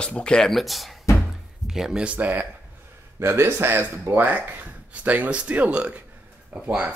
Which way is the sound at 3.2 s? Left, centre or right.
Right.